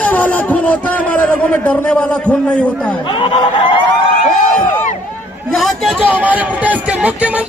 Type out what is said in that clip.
वाला खून होता है, हमारे रगों में डरने वाला खून नहीं होता है। यहाँ के जो हमारे प्रदेश के मुख्यमंत्री।